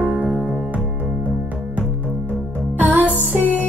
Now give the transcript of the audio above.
I see.